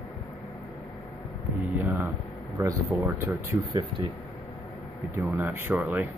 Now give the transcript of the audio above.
The reservoir to a 250. Be doing that shortly.